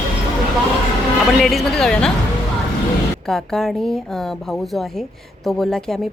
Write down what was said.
आपण लेडीजमध्ये जाऊया ना. काका आणि भाऊ जो आहे तो बोलला की आम्ही.